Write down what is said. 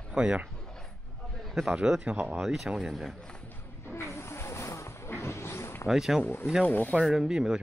换一样。这打折的挺好啊，1000块钱这。啊，1500，1500换成人民币没多少。